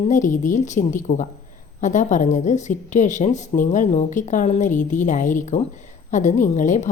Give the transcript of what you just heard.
രീതിയിൽ ചിന്തിക്കുക. അതാ പറഞ്ഞത്, സിറ്റുവേഷൻസ് നിങ്ങൾ നോക്കിക്കാണുന്ന രീതിയിലായിരിക്കും അത് നിങ്ങളെ.